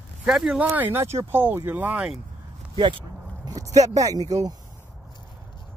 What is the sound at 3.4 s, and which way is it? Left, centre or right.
Speech, right.